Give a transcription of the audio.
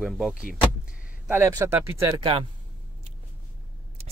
Głęboki. Ta lepsza tapicerka.